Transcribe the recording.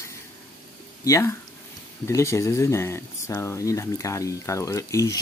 Yeah, delicious, isn't it? So inilah mi kari. Kalau Asian.